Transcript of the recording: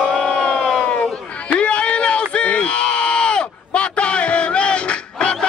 E aí, Leozinho? Mata ele! Mata.